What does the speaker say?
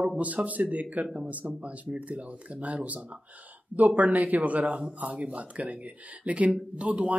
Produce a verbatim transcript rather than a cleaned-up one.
मुसहफ से देखकर कम अज़ कम पाँच मिनट तिलावत करना है रोज़ाना। दो पढ़ने के वगैरह हम आगे बात करेंगे, लेकिन दो दुआएं।